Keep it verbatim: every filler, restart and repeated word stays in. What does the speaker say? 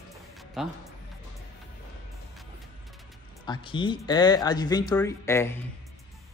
Tá? Aqui é Adventure R.